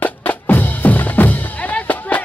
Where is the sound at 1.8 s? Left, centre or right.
Left.